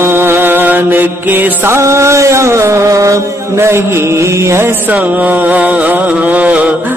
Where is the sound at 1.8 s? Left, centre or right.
Right.